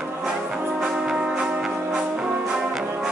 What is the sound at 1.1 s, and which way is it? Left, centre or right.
Music, centre.